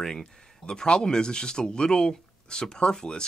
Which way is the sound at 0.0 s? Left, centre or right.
Centre.